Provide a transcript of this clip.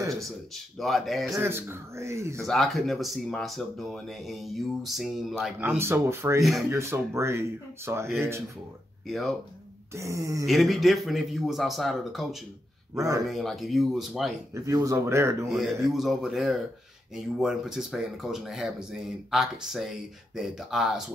And such. The audacity. That's crazy. Because I could never see myself doing that, and you seem like me. I'm so afraid, and you're so brave, so I hate you for it. Yep. Damn. It'd be different if you was outside of the culture. You know what I mean? Like if you was white. If you was over there doing that. If you was over there and you wasn't participating in the culture that happens, then I could say that the odds